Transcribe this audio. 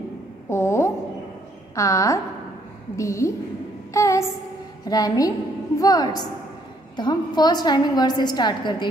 WORDS, rhyming words. तो हम first rhyming word से स्टार्ट करते हैं।